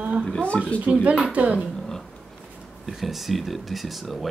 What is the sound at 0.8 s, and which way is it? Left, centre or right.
Speech, right.